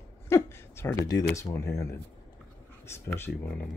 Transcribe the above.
It's hard to do this one-handed, especially when I'm